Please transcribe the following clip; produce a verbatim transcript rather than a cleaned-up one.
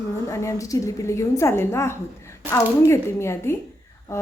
मिळून आणि आमची चिल्ली पिल्ली घेऊन चाललेलो आहोत. आवरून घेते मी आधी.